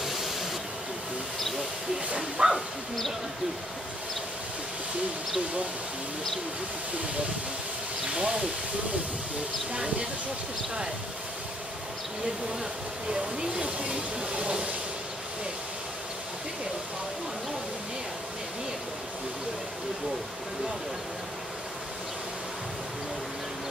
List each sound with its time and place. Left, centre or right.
0.0 s a sound: centre
2.1 s bow-wow: centre
8.1 s speech: right
13.1 s speech: right